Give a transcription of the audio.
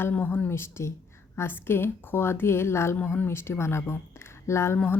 লালমোহন মিষ্টি। আজকে খোয়া দিয়ে লালমোহন মিষ্টি বানাবো। লালমোহন।